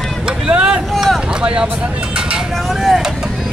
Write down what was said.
हाँ भाई आप बता दें।